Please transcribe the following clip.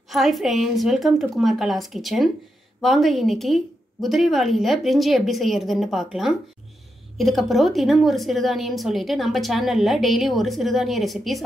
Hi friends, welcome to Kumar Kala's kitchen. வாங்க இன்னைக்கு குதிரைவாலியில் பிரிஞ்சி எப்படி செய்யறதுன்னு பார்க்கலாம். இதுக்கப்புறம் தினம் ஒரு சிறுதானியம் சொல்லிட்டு நம்ம சேனலில் டெய்லி ஒரு சிறுதானிய ரெசிபிஸ்.